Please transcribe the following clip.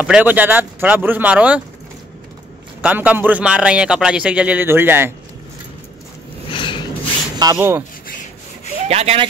कपड़े को ज़्यादा थोड़ा ब्रुश मारो, कम कम ब्रुश मार रही हैं कपड़ा, जिससे जल्दी जल्दी धुल जाए। बाबू क्या कहना?